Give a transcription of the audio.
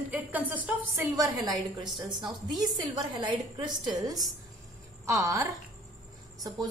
It consists of silver halide crystals. Now these silver halide crystals are, suppose